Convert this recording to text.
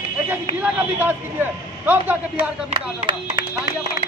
एक एक जिला का विकास कीजिए, तब जाके बिहार का विकास होगा। खाली।